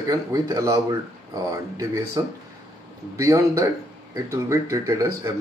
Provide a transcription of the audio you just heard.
With allowable deviation. Beyond that, it will be treated as